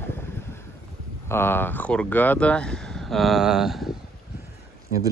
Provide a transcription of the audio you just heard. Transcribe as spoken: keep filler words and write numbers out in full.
А, Хургада. А,